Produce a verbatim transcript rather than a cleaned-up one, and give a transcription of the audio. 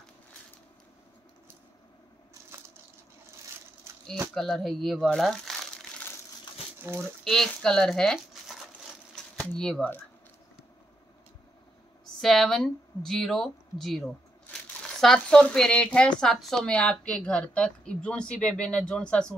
एक कलर है ये वाला और एक कलर है ये वाला। Seven zero zero, सात सौ रुपये रेट है, सात सौ में आपके घर तक। जोन सी बेबे ने जोन सा सूट।